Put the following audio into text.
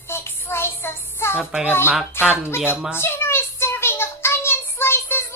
Thick slice of soft Saya pengen makan dia mah. Generous serving of onion slices.